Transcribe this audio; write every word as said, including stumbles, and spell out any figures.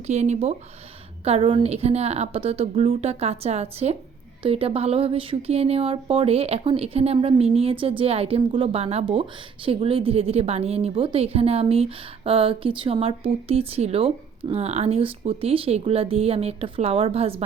শুকিয়ে নিব, কারণ এখানে আপাতত গ্লুটা কাঁচা আছে। তো এটা ভালোভাবে শুকিয়ে নেওয়ার পরে এখন এখানে আমরা মিনিয়েচার যে আইটেমগুলো বানাবো সেগুলোই ধীরে ধীরে বানিয়ে নিব। তো এখানে আমি কিছু আমার পুঁতি ছিল, আনইউজড পুঁতি, সেইগুলো দিয়েই আমি একটা ফ্লাওয়ার ভাস।